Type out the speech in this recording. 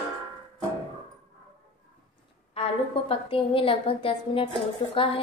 आलू को पकते हुए लगभग 10 मिनट हो चुका है।